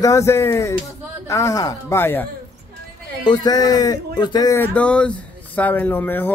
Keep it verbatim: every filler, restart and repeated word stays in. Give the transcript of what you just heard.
Entonces, ajá, vaya. Ustedes, ustedes dos saben lo mejor.